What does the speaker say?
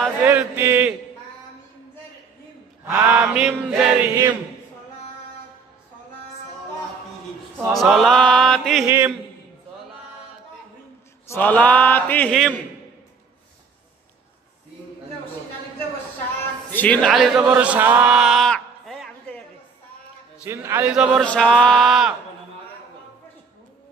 জের তি, হা মিম জের হিম, সলাতিহিম, সলাতিহিম। শিন আলি জবর শা, শিন আলি জবর শা।